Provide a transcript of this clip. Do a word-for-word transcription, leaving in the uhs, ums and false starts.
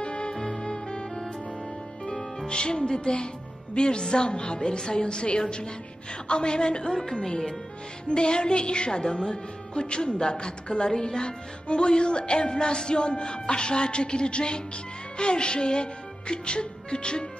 Şimdi de bir zam haberi sayın seyirciler. Ama hemen ürkmeyin. Değerli iş adamı Koç'un da katkılarıyla bu yıl enflasyon aşağı çekilecek. Her şeye küçük küçük.